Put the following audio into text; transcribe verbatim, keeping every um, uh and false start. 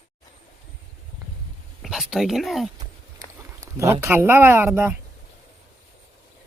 फसतोय की नाही? त्याला खाल्ला बाय अर्धा.